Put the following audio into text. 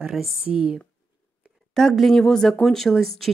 России. Так для него закончилась.